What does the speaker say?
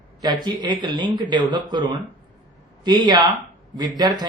त्याची एक link develop करून ती या विद्यार्थ्यांच्या.